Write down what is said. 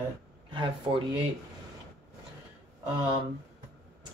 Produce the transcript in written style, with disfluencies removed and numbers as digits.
to have 48.